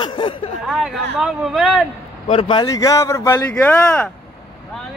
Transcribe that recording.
Ah, gampang, Bumen. Purbalingga, Purbalingga.